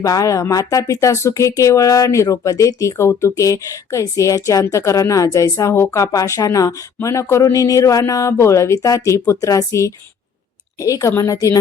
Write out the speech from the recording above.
बाळ. माता पिता सुखे केवळ निरोप देती कौतुके. कैसे याचे अंतकरण जैसा हो का पाषाण. मन करुणी निर्वाण बोळविता ती पुत्रासी. एक मन तीन.